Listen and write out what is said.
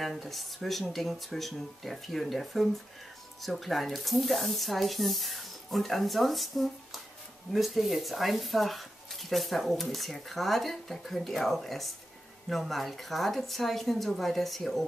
Das Zwischending zwischen der 4 und der 5, so kleine Punkte anzeichnen. Und ansonsten müsst ihr jetzt einfach, das da oben ist ja gerade, da könnt ihr auch erst normal gerade zeichnen, soweit das hier oben.